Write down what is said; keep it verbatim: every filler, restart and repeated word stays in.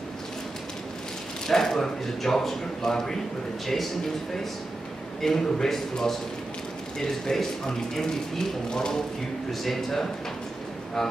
Backbone is a JavaScript library with a JSON interface in the REST philosophy. It is based on the M V P or Model View Presenter. Um,